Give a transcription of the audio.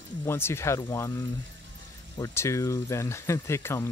Once you've had one or two, then they come